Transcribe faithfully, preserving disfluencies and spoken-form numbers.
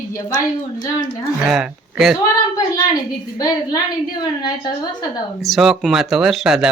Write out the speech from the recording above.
ગયા બાયું ને જણ ને. હા, કે સોરામ પછી લાણી દીધી, બહાર લાણી દેવાની, તો વરસાદ આવવાનો. શોખમાં તો વરસાદ.